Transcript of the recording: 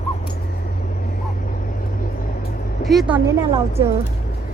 พี่ตอนนี้เนี่ยเราเจอ